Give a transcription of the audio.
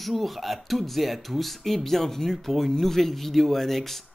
Bonjour à toutes et à tous et bienvenue pour une nouvelle vidéo annexe.